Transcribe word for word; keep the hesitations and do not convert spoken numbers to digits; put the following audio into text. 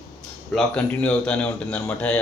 Blog continue అవుతూనే ఉంటుంది అనమాట.